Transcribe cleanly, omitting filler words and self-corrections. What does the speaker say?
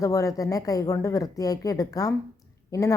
അതുപോലെ തന്നെ കൈകൊണ്ട് വൃത്തിയാക്കി എടുക്കാം. ഇനി.